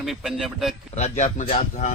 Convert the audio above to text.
मी पंजाब डख राज्यात म्हणजे आज.